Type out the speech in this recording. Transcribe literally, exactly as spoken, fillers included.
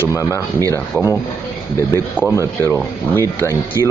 Su mamá. Mira cómo bebé come, pero muy tranquilo.